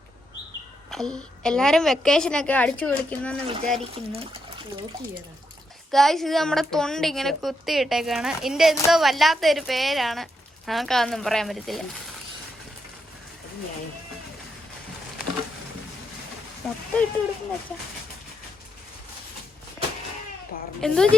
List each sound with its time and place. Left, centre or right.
0.9 s a woman's voice: centre
3.8 s speech: right
5.9 s a woman's voice: centre
16.6 s speech: centre
20.8 s a woman's voice: centre